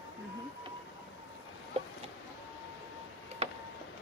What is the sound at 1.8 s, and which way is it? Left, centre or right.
Chicken, right.